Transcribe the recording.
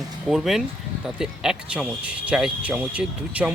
করবেন, তাতে 1 চামচ, চায়ের চামচে 2 চামচ।